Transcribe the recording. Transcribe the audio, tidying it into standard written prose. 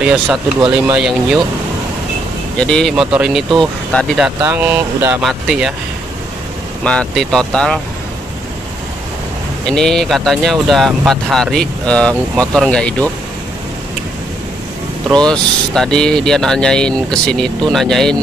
Vario 125 yang new. Jadi motor ini tuh tadi datang udah mati ya, mati total. Ini katanya udah 4 hari motor nggak hidup. Terus tadi dia nanyain ke sini tuh, nanyain.